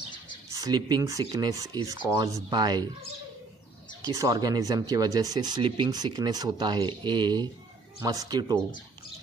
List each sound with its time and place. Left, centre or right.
0.5 s speech: centre
4.0 s speech: centre